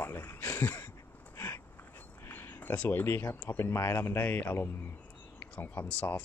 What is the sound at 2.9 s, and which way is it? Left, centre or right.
Speech, left.